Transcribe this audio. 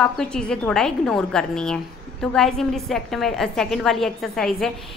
आपको चीज़ें थोड़ा इग्नोर करनी है। तो गाइज ये मेरी सेकंड वाली एक्सरसाइज है।